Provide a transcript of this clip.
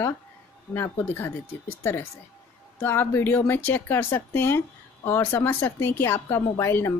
मैं आपको दिखा देती हूँ इस तरह से। तो आप वीडियो में चेक कर सकते हैं और समझ सकते हैं कि आपका मोबाइल नंबर।